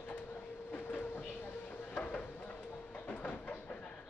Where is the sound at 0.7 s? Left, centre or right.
Left.